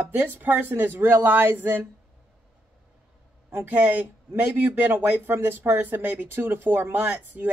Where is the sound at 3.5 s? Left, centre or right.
Right.